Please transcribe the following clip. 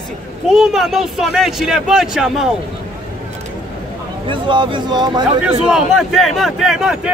Com uma mão somente, levante a mão. Visual, visual, mas é o visual, mantém, mantém, mantém.